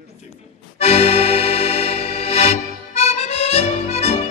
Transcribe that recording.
(no speech)